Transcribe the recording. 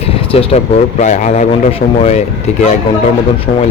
চেষ্টার পর প্রায় আধা ঘন্টার সময় থেকে 1 ঘন্টার মতন সময়।